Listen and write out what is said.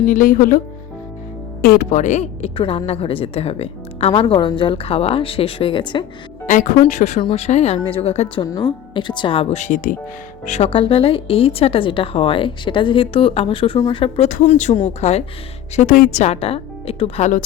নিলেই হলো। এরপরে একটু রান্নাঘরে যেতে হবে। আমার গরম জল খাওয়া শেষ হয়ে গেছে। এখন শ্বশুরমশাই আর মেজো কাকার জন্য একটু চা বসিয়ে দিই। সকালবেলায় এই চাটা যেটা হয় সেটা যেহেতু আমার শ্বশুরমশাই প্রথম চুমুক হয়, সেহেতু এই চাটা একটু ভালো।